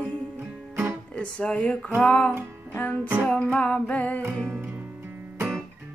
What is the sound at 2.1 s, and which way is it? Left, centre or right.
Music, centre.